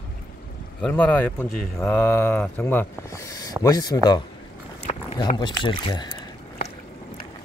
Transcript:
얼마나 예쁜지, 아, 정말 멋있습니다. 예, 한번 보십시오. 이렇게.